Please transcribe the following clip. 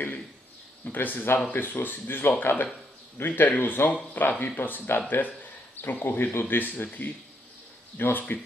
Não precisava a pessoa se deslocar do interiorzão para vir para uma cidade dessa, para um corredor desses aqui, de um hospital.